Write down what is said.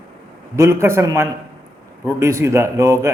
Dulquer Salman produce ചെയ്ത ലോക